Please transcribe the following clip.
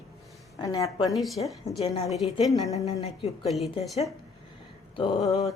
અને આ પનીર છે, જેને આવી રીતે નાના નાના ક્યુબ કરી લીધા છે. તો.